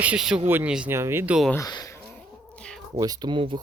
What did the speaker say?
Що сьогодні зняв відео. Ось тому.